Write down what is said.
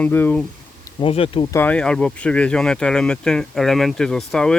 On był może tutaj, albo przywiezione te elementy zostały.